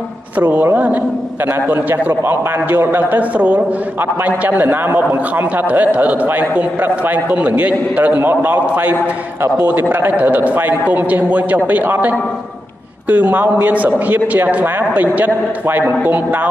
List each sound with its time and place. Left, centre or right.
0.4 s a man's voice: right
3.0 s a man's voice: right
4.6 s a man's voice: right
5.3 s a man's voice: right
8.2 s a man's voice: right